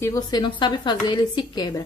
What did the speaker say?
Se você não sabe fazer, ele se quebra.